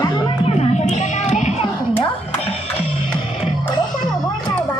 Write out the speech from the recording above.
マニアの遊び方をレクチャーするよ。これさえ覚えちゃえば。